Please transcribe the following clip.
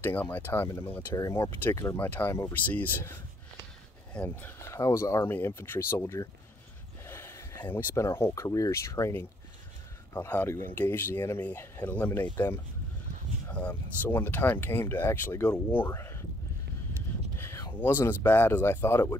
On my time in the military, more particular my time overseas. And I was an Army infantry soldier, and we spent our whole careers training on how to engage the enemy and eliminate them. So when the time came to actually go to war, it wasn't as bad as I thought it would.